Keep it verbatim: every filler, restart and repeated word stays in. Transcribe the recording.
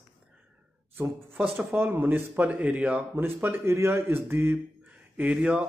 So first of all, municipal area. Municipal area is the area.